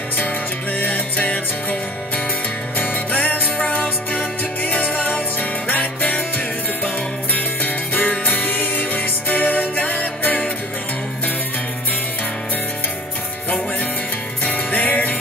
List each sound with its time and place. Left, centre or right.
0.7 s music: left
14.4 s music: left